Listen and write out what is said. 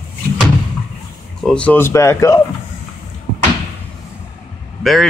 Close those back up. Very,